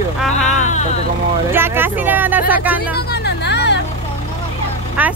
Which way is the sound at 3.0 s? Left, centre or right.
Left.